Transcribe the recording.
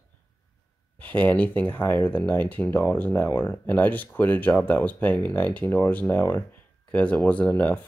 pay anything higher than $19 an hour. And I just quit a job that was paying me $19 an hour because it wasn't enough.